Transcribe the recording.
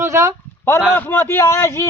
છે? પરવાસમાંથી આયા છીએ.